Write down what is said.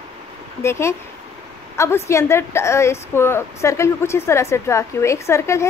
देखें, अब उसके अंदर इसको सर्कल को कुछ इस तरह से ड्रा किया हुआ, एक सर्कल है।